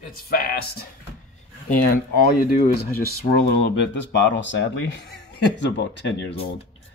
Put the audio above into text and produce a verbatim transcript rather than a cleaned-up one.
It's fast. And all you do is I just swirl it a little bit. This bottle, sadly, is about ten years old.